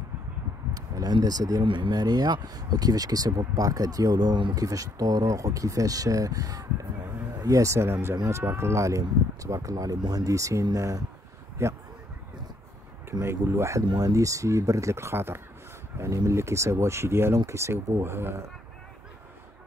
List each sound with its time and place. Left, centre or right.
0.7 s speech: right
7.4 s speech: right
11.6 s speech: right
13.2 s speech: right
16.0 s speech: right